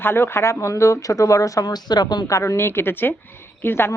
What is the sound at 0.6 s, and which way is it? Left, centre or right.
Speech, left.